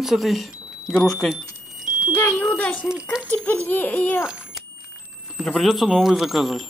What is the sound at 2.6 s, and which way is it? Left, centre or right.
A child's voice, left.